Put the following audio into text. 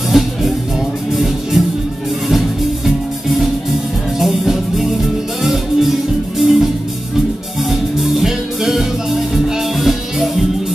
As long as you live, someone who loves you tender like I do.